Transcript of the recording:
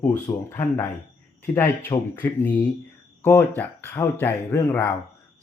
ปู่สวงท่านใดที่ได้ชมคลิปนี้ ก็จะเข้าใจเรื่องราว